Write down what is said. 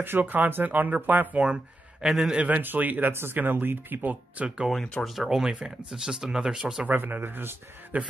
Sexual content on their platform, and then eventually that's just going to lead people to going towards their OnlyFans. It's just another source of revenue. They're